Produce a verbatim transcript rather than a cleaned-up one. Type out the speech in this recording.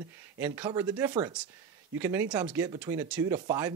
and cover the difference. You can many times get between a two to five